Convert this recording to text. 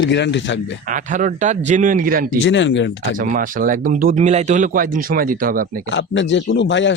Guarantee থাকবে। 18টার genuine guarantee. Genuine guarantee. আচ্ছা মাশাআল্লাহ, একদম দুধ মিলাইতে হলে কয়দিন সময় দিতে হবে আপনাকে? আপনি যে কোনো ভাই।